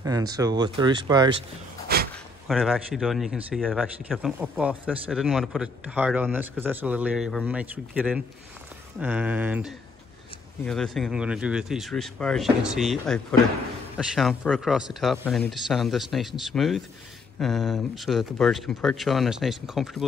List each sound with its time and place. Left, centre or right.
0.0 s speech: centre
1.9 s a sound: right
2.4 s speech: centre